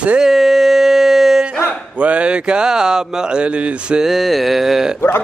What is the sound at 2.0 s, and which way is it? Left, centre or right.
Speech, right.